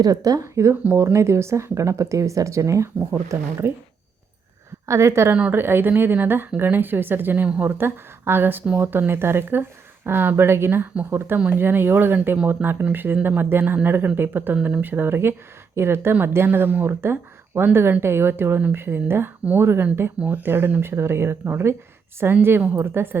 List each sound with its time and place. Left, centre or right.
0.0 s speech: right
4.9 s speech: right
7.4 s speech: centre
7.8 s speech: right